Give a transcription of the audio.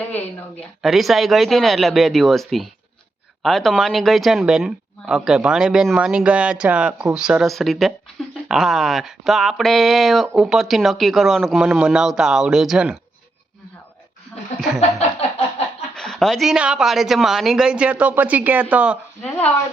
નો ગયા. રિસાઈ ગઈ હતી ને એટલે 2 દિવસથી. હવે તો માની ગઈ છે ને બેન? ઓકે, ભાણી બેન માની ગયા છે ખૂબ સરસ રીતે. હા, તો આપણે ઉપરથી નક્કી કરવાનું કે મને મનાવતા આવડે છે ને. હજી ના પાડે છે, માની ગઈ છે તો પછી કે તો. નથી આવડતું.